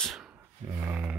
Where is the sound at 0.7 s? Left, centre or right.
Right.